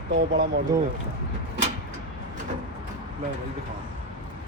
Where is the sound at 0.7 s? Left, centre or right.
Centre.